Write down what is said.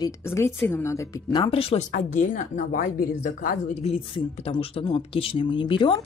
С глицином надо пить. Нам пришлось отдельно на Вайлдберриз заказывать глицин, потому что, ну, аптечный мы не берем.